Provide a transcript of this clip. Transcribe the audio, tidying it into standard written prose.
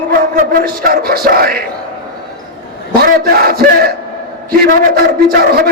আমরা পরিষ্কার ভাষায়, ভারতে আছে, কিভাবে তার বিচার হবে।